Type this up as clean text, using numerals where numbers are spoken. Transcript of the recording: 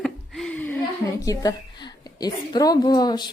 Нікіта і спробував.